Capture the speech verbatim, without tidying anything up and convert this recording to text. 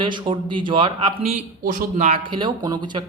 সর্দি জ্বর, আপনি ওষুধ না খেলেও কোনো কিছু।